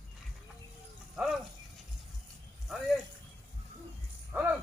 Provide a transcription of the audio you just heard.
Hallo. Hallo. Hallo.